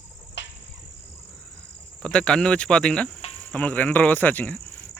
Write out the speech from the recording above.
பார்த்தா கன்று வச்சு பார்த்தீங்கன்னா நம்மளுக்கு 2.5 வருஷம் ஆச்சுங்க.